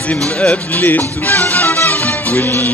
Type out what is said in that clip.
قابلته.